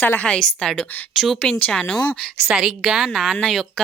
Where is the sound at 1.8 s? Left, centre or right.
Centre.